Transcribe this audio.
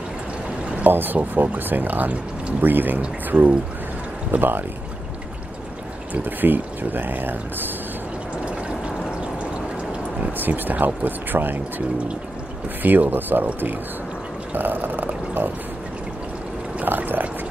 Also focusing on breathing through the body, through the feet, through the hands. And it seems to help with trying to feel the subtleties of contact.